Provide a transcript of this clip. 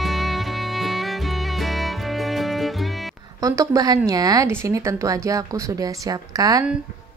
Untuk bahannya, di sini tentu aja aku sudah siapkan.